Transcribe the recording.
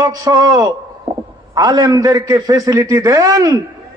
সহ আলেমদেরকে ফেসিলিটি দেন।